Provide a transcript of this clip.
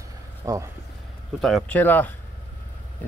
O, tutaj obciera.